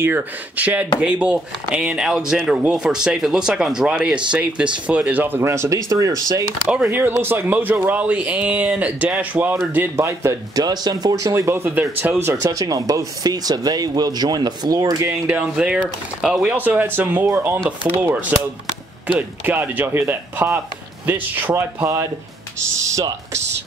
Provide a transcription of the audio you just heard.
Here, Chad Gable and Alexander Wolfe are safe. It looks like Andrade is safe. This foot is off the ground, so these three are safe. Over here, it looks like Mojo Rawley and Dash Wilder did bite the dust, unfortunately. Both of their toes are touching on both feet, so they will join the floor gang down there. We also had some more on the floor, so good God, did y'all hear that pop? This tripod sucks.